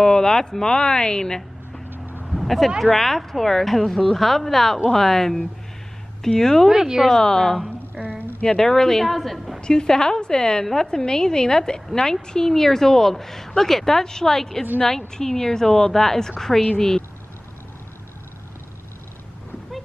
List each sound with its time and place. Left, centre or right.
0.0 s speech: centre
1.9 s vehicle: right
2.2 s a sound: centre
2.8 s a woman's voice: centre
6.7 s speech: centre
7.2 s a woman's voice: centre
7.9 s a sound: right
8.5 s a woman's voice: centre
9.6 s a woman's voice: left